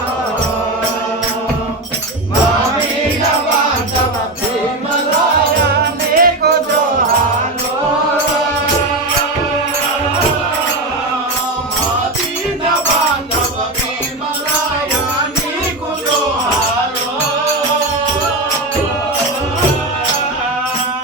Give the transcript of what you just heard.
మా దీన బాంధవ భీమరాయ నీకు జోహాలు. మా దీన బాంధవ భీమరాయ నీకు జోహాలు.